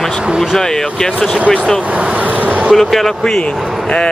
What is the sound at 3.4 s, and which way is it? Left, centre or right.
Speech, left.